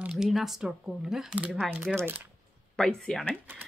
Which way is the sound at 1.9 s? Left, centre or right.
Centre.